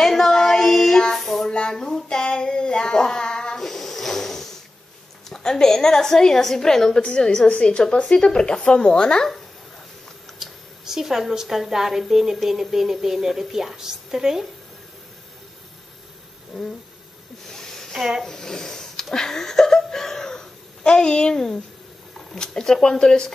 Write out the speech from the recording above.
E noi con la Nutella. Wow. Bene, la Sarina si prende un pezzettino di salsiccia passita perché ha famona. Si fanno scaldare bene bene bene bene le piastre. E tra quanto le